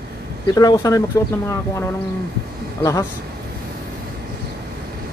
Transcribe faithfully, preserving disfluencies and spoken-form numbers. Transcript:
Di talaga ako sanay magsuot ng mga kung ano-anong alahas.